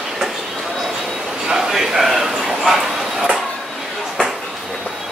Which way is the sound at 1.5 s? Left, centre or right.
Centre.